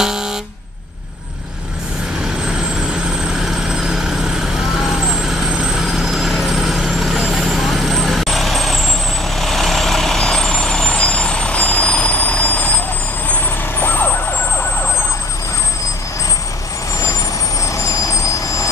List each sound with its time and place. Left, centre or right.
0.0 s air horn: centre
2.4 s vehicle: centre; by 14.7 s left
17.6 s vehicle: left